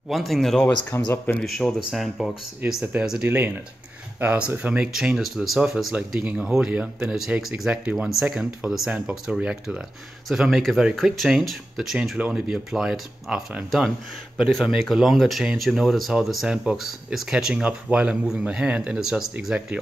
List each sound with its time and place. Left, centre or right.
0.1 s speech: centre
0.9 s speech: left
1.4 s speech: centre
3.3 s speech: right; by 19.8 s centre